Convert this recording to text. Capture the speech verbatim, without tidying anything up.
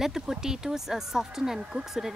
Let the potatoes uh, soften and cook so that